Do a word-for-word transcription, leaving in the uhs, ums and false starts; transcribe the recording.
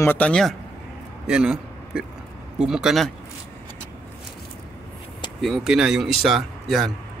Mata niya. Yan oh. Bumuka na. Yung okay na, yung isa, yan.